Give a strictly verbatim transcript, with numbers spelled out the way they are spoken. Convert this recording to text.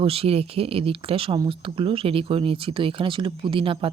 বসিয়ে রেখে এদিকটা সমস্তগুলো রেডি করে নিয়েছি। তো এখানে ছিল পুদিনা পাতা।